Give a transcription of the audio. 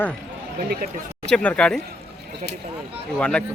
బండి కట్టేసి. చెప్తున్నారు కాడి? 1.15. ఈ 1 lakh.